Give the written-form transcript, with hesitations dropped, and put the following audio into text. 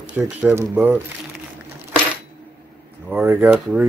6-7 bucks. Already got the